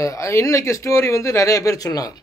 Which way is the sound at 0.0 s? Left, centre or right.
Left.